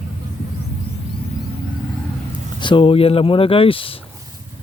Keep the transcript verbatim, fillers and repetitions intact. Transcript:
So yan lang muna guys.